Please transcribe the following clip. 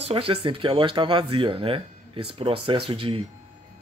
Sorte assim, porque a loja está vazia, né? Esse processo de